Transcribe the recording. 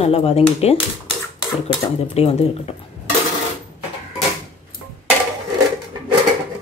நல்லா வதங்கிட்டு இருக்கட்டும். இது அப்படியே வந்து இருக்கட்டும்.